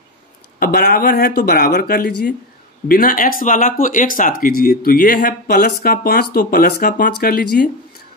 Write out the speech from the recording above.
अब बराबर है तो बराबर कर लीजिए, बिना x वाला को एक साथ कीजिए, तो ये है प्लस का 5 तो प्लस का 5 कर लीजिए।